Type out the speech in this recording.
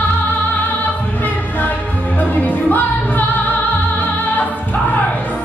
Midnight, I'm giving you my last curse.